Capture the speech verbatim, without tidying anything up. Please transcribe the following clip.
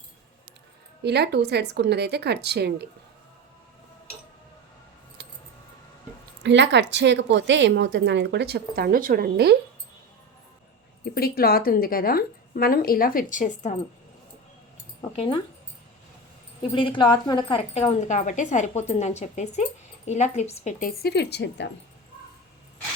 ఇలా టూ సైడ్స్కి ఉన్నదైతే కట్ చేయండి. ఇలా కట్ చేయకపోతే ఏమవుతుంది అనేది కూడా చెప్తాను చూడండి. ఇప్పుడు ఈ క్లాత్ ఉంది కదా, మనం ఇలా ఫిట్ చేస్తాము, ఓకేనా. ఇప్పుడు ఇది క్లాత్ మనకు కరెక్ట్గా ఉంది కాబట్టి సరిపోతుందని చెప్పేసి ఇలా క్లిప్స్ పెట్టేసి ఫిట్ చేద్దాం.